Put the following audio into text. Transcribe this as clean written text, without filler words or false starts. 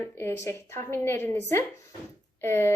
Tahminlerinizi.